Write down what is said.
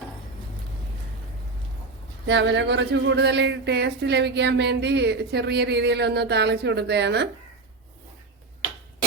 ഞാൻ പിന്നെ കുറച്ച് കൂടുതൽ ടേസ്റ്റ് ലഭിക്കാൻ വേണ്ടി ചെറിയ രീതിയിലൊന്ന് താളിച്ചു കൊടുത്തതാണ്.